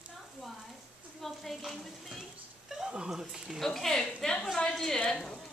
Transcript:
Not wide. You want to play a game with me? Oh, cute. Okay, then what I did.